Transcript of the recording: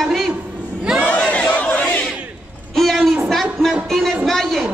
Madrid. No debió morir. Y a Isaac Martínez Valle.